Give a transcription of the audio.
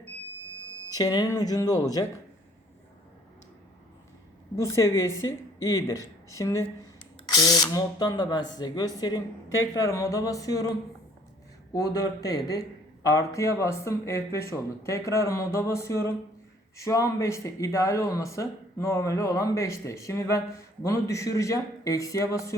Çenenin ucunda olacak. Bu seviyesi iyidir. Şimdi moddan da ben size göstereyim. Tekrar moda basıyorum. U4'teydi. Artıya bastım, F5 oldu. Tekrar moda basıyorum. Şu an 5'te, ideal olması normali olan 5'te. Şimdi ben bunu düşüreceğim. Eksiye basıyorum.